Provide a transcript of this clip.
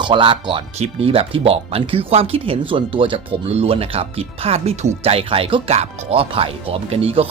ขอลาก่อนคลิปนี้แบบที่บอกมันคือความคิดเห็นส่วนตัวจากผมล้วนๆนะครับผิดพลาดไม่ถูกใจใครก็กราบขออภัยพร้อมกันนี้ก็